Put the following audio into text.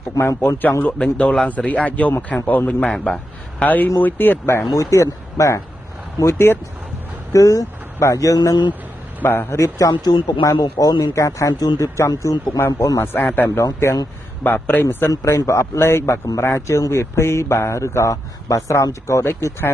ពុកម៉ែបងប្អូនចង់លក់ដេញដូរឡើងសេរីអាចយកមកខាងបងប្អូនវិញបានបាទ។ ហើយមួយទៀតបាទ មួយទៀតបាទ មួយទៀតគឺបាទយើងនឹងបាទរៀបចំជូនពុកម៉ែបងប្អូន មានការថែមជូនរៀបចំជូនពុកម៉ែបងប្អូនមកស្អាតតែម្ដង ទាំងបាទប្រេងម៉ាស៊ីន ប្រេងប្រអប់លេខ បាទកម្រាលជើង VIP បាទឬក៏បាទស្រោមចង្កូតអីគឺថែម។